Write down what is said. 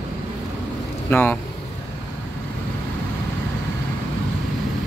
No.